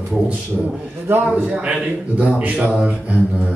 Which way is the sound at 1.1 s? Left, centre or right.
Right.